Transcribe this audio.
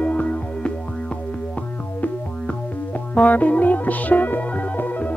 Or beneath the ship.